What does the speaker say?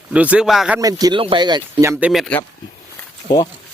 รู้สึกว่าคันแม่นกินลงไปก็ยำแต่เม็ดครับ โอ้